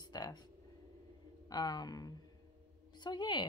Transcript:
Stuff. So yeah.